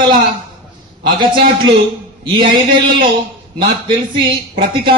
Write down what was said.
అగచాట్లు ఈ 5 ఏళ్లలో నాకు తెలిసి ప్రతి.